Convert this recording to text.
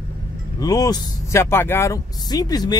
Luz se apagaram simplesmente.